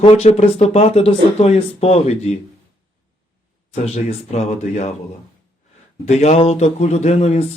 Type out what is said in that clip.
Хоче приступати до святої сповіді. Це вже є справа диявола. Диявол таку людину він